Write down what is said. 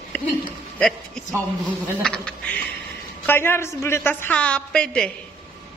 Sombong banget. Kayaknya harus beli tas HP deh.